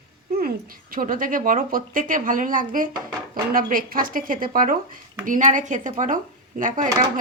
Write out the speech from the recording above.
ছোটো থেকে বড় প্রত্যেকে ভালো লাগবে। তোমরা ব্রেকফাস্টে খেতে পারো, ডিনারে খেতে পারো। দেখো এটাও।